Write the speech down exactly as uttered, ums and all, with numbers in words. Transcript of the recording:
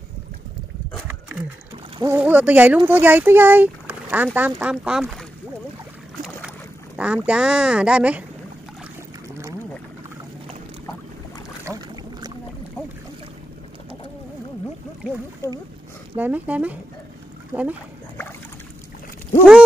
โอ้โหตัวใหญ่ลุงตัวใหญ่ตัวใหญ่ตามตามตามตาม ตามจ้าได้ไหม ได้ไหมได้ไหม ได้ไหม